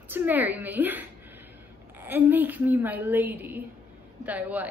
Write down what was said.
To marry me, and make me my lady, thy wife.